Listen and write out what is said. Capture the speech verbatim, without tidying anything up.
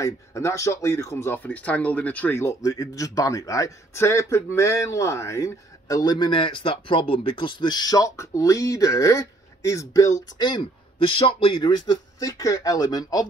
And that shock leader comes off and it's tangled in a tree. Look, it just ban it, right? Tapered main line eliminates that problem because the shock leader is built in. The shock leader is the thicker element of